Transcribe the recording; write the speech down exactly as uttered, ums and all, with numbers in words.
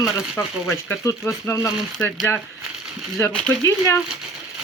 Розпаковочка. Тут в основному все для, для рукоділля.